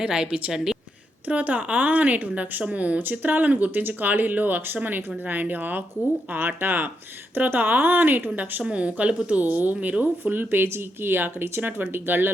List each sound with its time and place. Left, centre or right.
0.0 s a woman's voice: centre
1.3 s a woman's voice: right
3.0 s speech: right
8.6 s a woman's voice: right
9.4 s speech: right